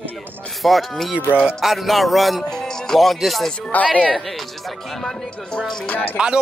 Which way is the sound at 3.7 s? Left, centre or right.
Left.